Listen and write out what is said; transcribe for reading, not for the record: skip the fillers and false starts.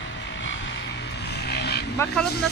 Bakalım.